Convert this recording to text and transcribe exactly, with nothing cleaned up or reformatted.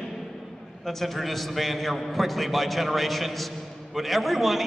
Let's introduce the band here quickly by generations. Would everyone